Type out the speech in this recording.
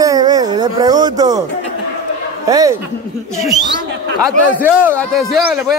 Le pregunto. Hey. Atención, atención, le voy a